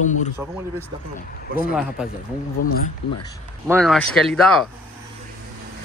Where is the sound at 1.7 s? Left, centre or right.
Centre.